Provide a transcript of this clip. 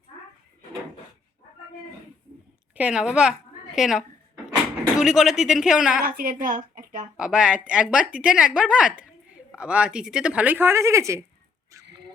খেয়ে নাও বাবা, খেয়ে নাও। তুলি করলে তিতেন খেও না। একটা। বাবা, একবার তিতেন একবার ভাত। বাবা, তিতিতে তো ভালোই খাওয়া দাওয়া শিখেছে।